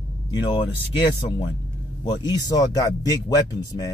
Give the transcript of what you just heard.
You know, or to scare someone. Well, Esau got big weapons, man.